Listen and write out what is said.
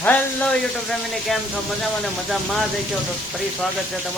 Hello YouTube family, કેમ છો? મજામાં ને મજામાં જ છો? તો ફરી સ્વાગત છે તમારું.